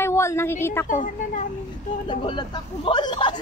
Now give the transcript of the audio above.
May wall, nakikita ko. Na namin to. Nagulat ako, mall.